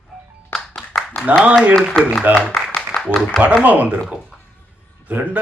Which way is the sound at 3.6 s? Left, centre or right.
Right.